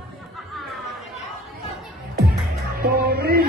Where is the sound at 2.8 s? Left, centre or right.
Right.